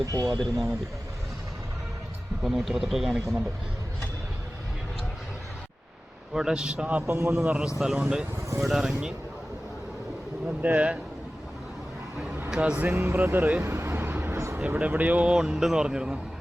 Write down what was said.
പോവാതിരുന്നാൽ മതി. ഇപ്പോൾ 168 കാണിക്കുന്നുണ്ട്. ഇവിടെ ഷാപ്പംകുന്ന് എന്ന് പറഞ്ഞ സ്ഥലമുണ്ട്. ഇവിടെ ഇറങ്ങി എന്റെ കസിൻ ബ്രദറ് എവിടെ എവിടെയോ ഉണ്ടെന്ന് പറഞ്ഞിരുന്നു.